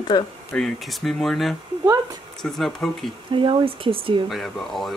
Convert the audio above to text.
Are you gonna kiss me more now? What? So it's not pokey. I always kissed you. Oh yeah, but all I